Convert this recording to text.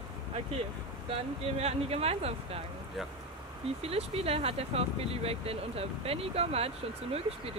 Okay, dann gehen wir an die gemeinsamen Fragen. Ja. Wie viele Spiele hat der VfB Lübeck denn unter Benny Gommert schon zu Null gespielt?